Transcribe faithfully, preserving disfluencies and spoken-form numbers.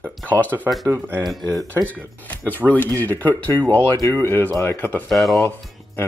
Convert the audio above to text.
cost effective and it tastes good. It's really easy to cook too. All I do is I cut the fat off and